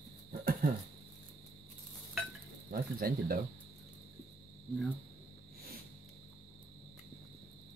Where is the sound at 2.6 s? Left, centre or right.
Right.